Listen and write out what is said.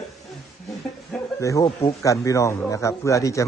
ได้โทรปลุกกันพี่น้องนะครับ เพื่อที่จะ